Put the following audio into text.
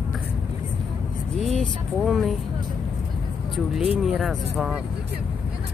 Здесь полный тюленей развал.